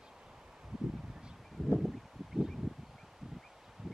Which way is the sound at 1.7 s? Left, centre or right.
Centre.